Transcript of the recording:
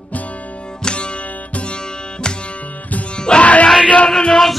I got.